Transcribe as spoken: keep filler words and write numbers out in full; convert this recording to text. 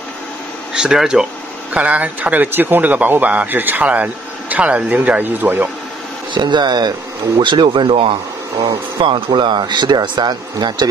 十点九，看来它这个机控这个保护板啊是差了差了零点一左右。现在五十六分钟啊，我放出了十点三，你看这边。